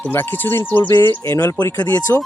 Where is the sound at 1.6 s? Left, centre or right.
Left.